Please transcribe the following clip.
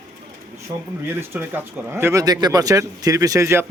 সম্পূর্ণ রিয়েল স্টোনে কাজ করা, হ্যাঁ? তবে দেখতে পাচ্ছেন থ্রি পিসের যে।